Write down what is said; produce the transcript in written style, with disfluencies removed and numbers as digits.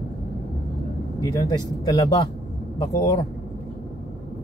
Dito na tayo sa Talaba, Bacoor.